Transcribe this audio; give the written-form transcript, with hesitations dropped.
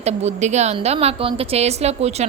బుద్ధిగా ఉందో. మాకు ఇంకా చైర్స్లో కూర్చొని.